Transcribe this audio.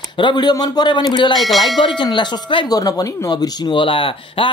र video मन पर्यो भने भिडियोलाई एक लाइक गरी च्यानललाई सब्स्क्राइब गर्न पनि नबिर्सिनु होला।